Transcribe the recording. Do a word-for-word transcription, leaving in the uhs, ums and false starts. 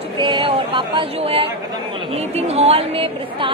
चुके हैं और वापस जो है मीटिंग हॉल में प्रस्थान।